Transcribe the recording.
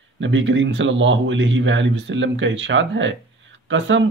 नबी करीम सल्लल्लाहु अलैहि वसल्लम का इरशाद है, कसम।